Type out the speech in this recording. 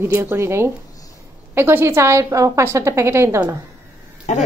Video করি নাই। এই কষি চায়ের আমার 5-7টা প্যাকেট এনে দাও না।